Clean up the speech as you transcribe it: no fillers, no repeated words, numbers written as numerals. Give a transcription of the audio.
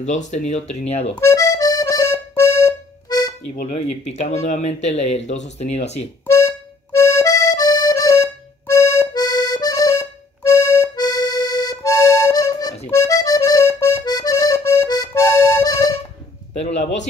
Do sostenido trineado. Y volvemos y picamos nuevamente el do sostenido así. Así. Pero la voz